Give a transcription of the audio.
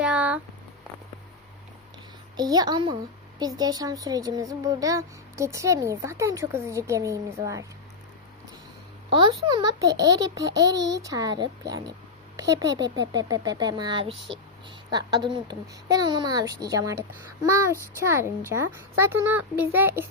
Ya. İyi ama biz de yaşam sürecimizi burada geçiremeyiz. Zaten çok azıcık yemeğimiz var. Olsun ama Peeri'yi çağırıp yani P P P P P P P P Mavişi, adını unuttum. Ben ona Maviş diyeceğim artık. Maviş'i çağırınca zaten o bize.